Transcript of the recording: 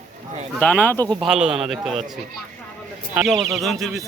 দানা তো খুব ভালো দানা দেখতে পাচ্ছি। কি অবস্থা ধনচির?